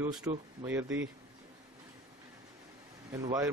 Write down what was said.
Used to measure the environment.